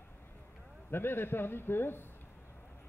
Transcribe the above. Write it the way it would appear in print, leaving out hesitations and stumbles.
La mère est par Nikos.